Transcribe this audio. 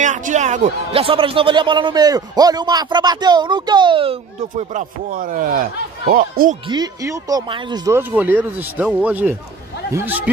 Thiago, já sobra de novo ali a bola no meio. Olha o Mafra, bateu no canto, foi pra fora. Ó, o Gui e o Tomás, os dois goleiros estão hoje inspirados.